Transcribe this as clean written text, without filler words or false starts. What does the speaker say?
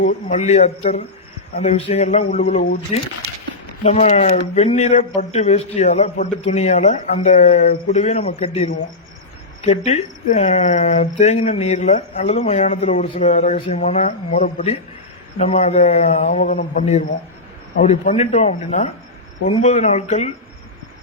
மல்லி அத்தர் அந்த விஷயங்கள்லாம் உள்ளுக்குள்ளே ஊற்றி நம்ம வெண்ணிற பட்டு வேஷ்டியால் பட்டு துணியால் அந்த குடுவையை நம்ம கட்டிடுவோம். கட்டி தேங்கின நீரில் அல்லது மயானத்தில் ஒரு சில ரகசியமான முறைப்படி நம்ம அதை ஆவாகனம் பண்ணிடுவோம். அப்படி பண்ணிட்டோம் அப்படின்னா 9 நாட்கள்.